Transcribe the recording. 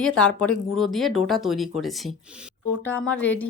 দিয়ে তারপরে গুঁড়ো দিয়ে ডোটা তৈরি করেছি। ডোটা আমার রেডি।